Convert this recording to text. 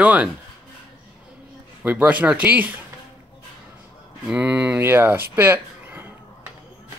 Doing? We brushing our teeth? Yeah, spit.